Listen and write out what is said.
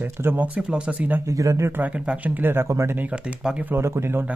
तो जो मॉक्सीफ्लॉक्सासिन है ये urinary tract infection के लिए रेकमेंड नहीं करती, बाकी फ्लोरोक्विनोलोन।